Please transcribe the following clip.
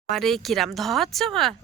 আরে কিরাম ধোয়াচ্ছে মা।